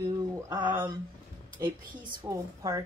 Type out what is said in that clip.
A peaceful park.